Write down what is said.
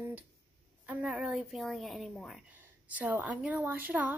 And I'm not really feeling it anymore. So I'm gonna wash it off.